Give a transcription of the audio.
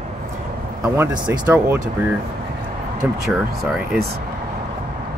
I wanted to say start oil temperature, sorry, is